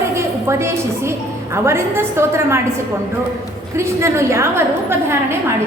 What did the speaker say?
ಅವರಿಗೆ ಉಪದೇಶಿಸಿ ಅವರಿಂದ ಸ್ತೋತ್ರ ಮಾಡಿಸಿಕೊಂಡು ಕೃಷ್ಣನು ಯಾವ ರೂಪಧಾರಣೆ ಮಾಡಿದನು?